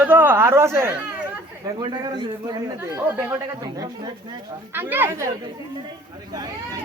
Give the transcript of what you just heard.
তো আরো আছে। বেঙ্গল টাইগার আছে। ও, বেঙ্গল টাইগার।